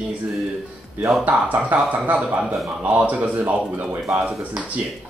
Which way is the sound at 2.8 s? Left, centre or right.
Right.